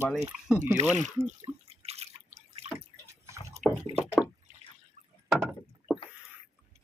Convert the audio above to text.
Bali. Yun.